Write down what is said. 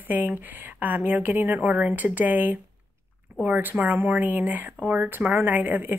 Thing, you know, getting an order in today or tomorrow morning or tomorrow night if